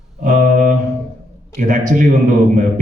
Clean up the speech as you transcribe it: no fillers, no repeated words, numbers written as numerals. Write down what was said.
ಇದು ಆ್ಯಕ್ಚುಲಿ ಒಂದು.